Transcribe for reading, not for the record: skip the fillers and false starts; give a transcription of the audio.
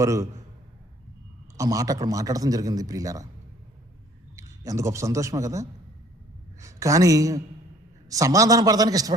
వారు ఆ మాట అక్కడ మాట్లాడటం జరిగింది ప్రియులారా. ఎంత గొప్ప సంతోషమే కదా. కానీ సమాధాన పడటానికి.